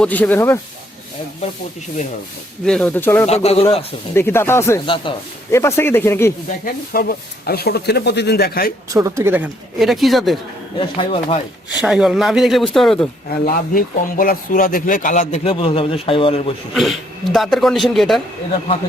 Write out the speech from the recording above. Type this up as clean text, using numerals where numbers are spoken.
25-এ বের হবে? একবার 25-এ বের হবে ভাই। বের হবে। তো চলেন আপনার গরুগুলো দাঁতা আছে ভাই। দেখি। দাঁতা আছে? দাঁতা আছে। এ পাশ থেকে দেখি নাকি? দেখেন সব, আমি ছোট থেকে প্রতিদিন দেখাই। ছোট থেকে দেখেন। এটা কি জাতের? এটা সাইওয়াল ভাই। শাহিওয়াল। নাভি দেখলে বুঝতে পারবে তো? হ্যাঁ, লাভি কম্বল আর চূড়া দেখলে, কালার দেখলে বোঝা যাবে যে সাইওয়ালের বৈশিষ্ট্য। দাঁতের কন্ডিশন কি এটা? এটা ফাঁকে।